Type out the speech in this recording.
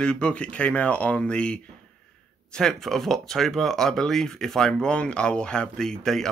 New book, it came out on the 10th of October, I believe. If I'm wrong, I will have the date.